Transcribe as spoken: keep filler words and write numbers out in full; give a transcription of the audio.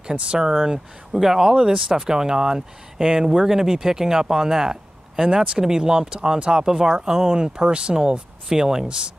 concern. We've got all of this stuff going on, and we're gonna be picking up on that. And that's gonna be lumped on top of our own personal feelings.